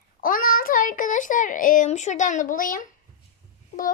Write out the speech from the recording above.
16 arkadaşlar, şuradan da bulayım.